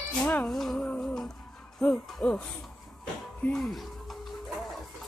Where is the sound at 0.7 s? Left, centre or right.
Centre.